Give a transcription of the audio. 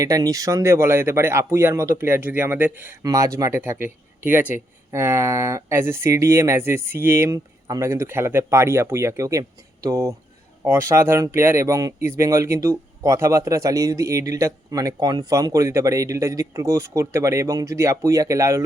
এটা নিঃসন্দেহে বলা যেতে পারে আপুইয়ার মতো প্লেয়ার যদি আমাদের মাঝ মাঠে থাকে, ঠিক আছে, as a CDM, as a CM আমরা কিন্তু খেলাতে পারি আপুইয়াকে। ওকে, তো অসাধারণ প্লেয়ার এবং ইস্টবেঙ্গল কিন্তু কথাবার্তা চালিয়ে যদি এই ডিলটা মানে কনফার্ম করে দিতে পারে, এই ডিলটা যদি ক্লোজ করতে পারে এবং যদি আপুইয়াকে লাল